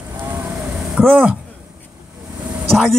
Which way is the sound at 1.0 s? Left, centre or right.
Right.